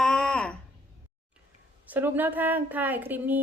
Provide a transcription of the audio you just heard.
สรุปแนวทางท้ายคลิปนี้